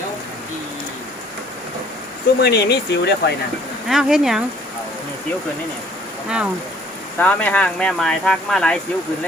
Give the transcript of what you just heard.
ซุมื้อนี้มีสิวได้ข่อยนะ อ้าวเฮ็ดหยัง นี่สิวขึ้นนี่เนี่ย อ้าว สาวแม่ห้างแม่ไม้ทักมาหลายสิวขึ้น